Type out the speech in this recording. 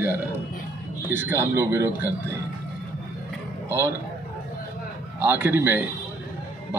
जा रहा है, इसका हम लोग विरोध करते हैं। और आखिरी में।